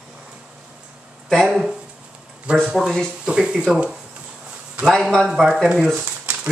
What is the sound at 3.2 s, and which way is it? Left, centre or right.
Speech, right.